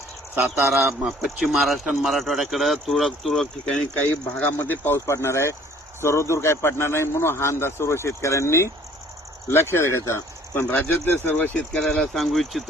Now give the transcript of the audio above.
सातारा, पश्चिम महाराष्ट्र आणि मराठवाड्याकडे तुरळक तुरळक ठिकाणी काही भागामध्ये पाऊस पडणार आहे, सर्वदूर काही पडणार नाही. म्हणून हा अंदाज सर्व शेतकऱ्यांनी लक्षात घ्यायचा. पण राज्यातल्या सर्व शेतकऱ्याला सांगू इच्छितो.